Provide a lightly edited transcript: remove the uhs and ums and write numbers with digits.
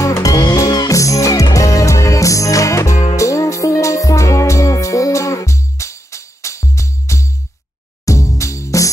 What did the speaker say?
You will see them struggle, you will see them.